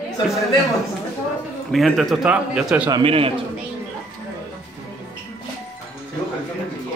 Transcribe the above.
Sorprendemos. Mi gente, esto está, ya ustedes saben, miren esto.